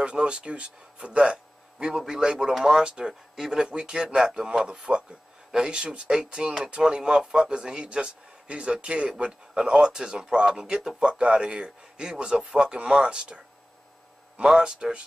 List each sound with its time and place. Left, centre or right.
0.0 s speech: centre
14.4 s speech: centre